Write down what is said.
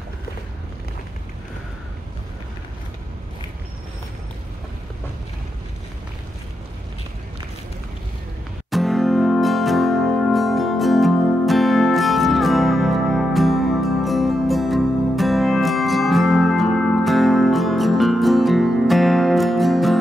(no speech)